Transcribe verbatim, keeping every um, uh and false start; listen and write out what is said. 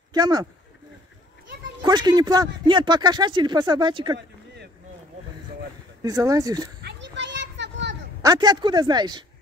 Кямал? Кошки не плавают? Нет, по кошачьи или по собачьи как? Умеют, но в воду не залазят. Не залазят? Они боятся воду. А ты откуда знаешь?